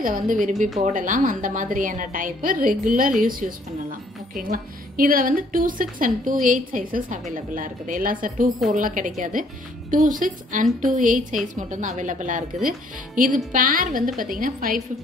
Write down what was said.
இதை வந்து விரும்பி போடலாம். அந்த மாதிரியான type regular use பண்ணலாம். ஓகேங்களா? இதில் வந்து 26 and 28 sizes அவைலபிளாக இருக்குது. எல்லா 24லாம் கிடைக்காது. 26 and 28 size மட்டும்தான் அவைலபிளாக இருக்குது. இது பேர் வந்து பார்த்திங்கன்னா 550.